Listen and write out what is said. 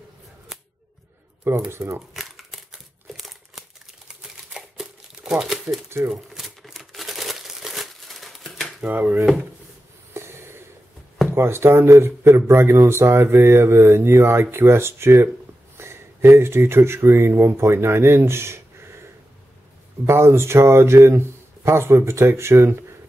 But obviously not. It's quite thick too. Right, we're in. Quite standard, bit of bragging on the side here, the new IQS chip, HD touchscreen 1.9 inch, balance charging, password protection,